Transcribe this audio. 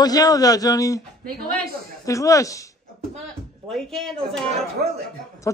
Blow candles out, Joni. Make a wish. Make a wish. Blow your candles out.